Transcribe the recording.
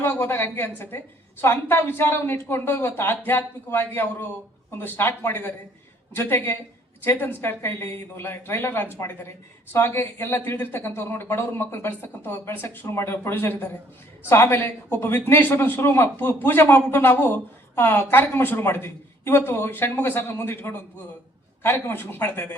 ಹೋದಾಗ ಹಂಗೆ ಅನ್ಸುತ್ತೆ. ಸೊ ಅಂತ ವಿಚಾರವನ್ನು ಇಟ್ಕೊಂಡು ಇವತ್ತು ಆಧ್ಯಾತ್ಮಿಕವಾಗಿ ಅವರು ಒಂದು ಸ್ಟಾರ್ಟ್ ಮಾಡಿದ್ದಾರೆ. ಜೊತೆಗೆ ಚೇತನ್ ಸರ್ ಕೈಲಿ ಇದು ಟ್ರೈಲರ್ ಲಾಂಚ್ ಮಾಡಿದ್ದಾರೆ. ಸೊ ಹಾಗೆ ಎಲ್ಲ ತಿಳಿದಿರ್ತಕ್ಕಂಥವ್ರು ನೋಡಿ, ಬಡವ್ರ ಮಕ್ಕಳು ಬೆಳೆಸಕ್ಕೆ ಶುರು ಮಾಡಿರೋ ಪ್ರೊಡ್ಯೂಸರ್ ಇದ್ದಾರೆ. ಸೊ ಆಮೇಲೆ ಒಬ್ಬ ವಿಘ್ನೇಶ್ವರನ್ ಪೂಜೆ ಮಾಡ್ಬಿಟ್ಟು ನಾವು ಕಾರ್ಯಕ್ರಮ ಶುರು ಮಾಡಿದ್ವಿ. ಇವತ್ತು ಷಣ್ಮುಖ ಸರ್ ಮುಂದೆ ಇಟ್ಕೊಂಡು ಒಂದು ಕಾರ್ಯಕ್ರಮ ಶುರು ಮಾಡ್ತಾ ಇದೆ.